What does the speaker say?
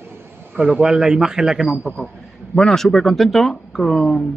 Con lo cual la imagen la quema un poco. Bueno, súper contento con